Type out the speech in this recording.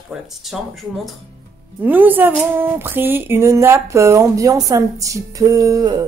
Pour la petite chambre, je vous montre. Nous avons pris une nappe ambiance un petit peu.